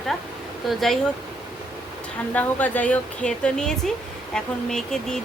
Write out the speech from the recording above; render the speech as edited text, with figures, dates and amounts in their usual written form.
তো যাই হোক, ঠান্ডা হোক আর যাই হোক, খেয়ে তো নিয়েছি। এখন মেয়েকে দিয়ে।